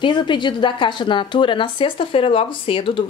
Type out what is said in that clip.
Fiz o pedido da caixa da Natura na sexta-feira logo cedo, do